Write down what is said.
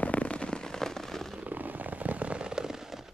(no speech)